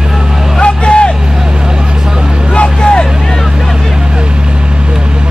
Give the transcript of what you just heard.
¡Bloque! ¡Bloque!